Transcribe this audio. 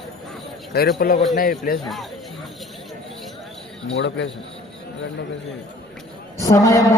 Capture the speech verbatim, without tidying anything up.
కైరుప్పల్లో కొట్టినాయి place, మూడో place, రెండో place. సమయం.